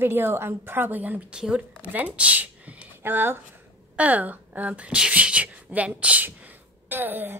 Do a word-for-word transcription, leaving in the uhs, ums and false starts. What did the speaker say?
Video, I'm probably gonna be killed. Vench. Hello? Oh, um, Vench. Uh.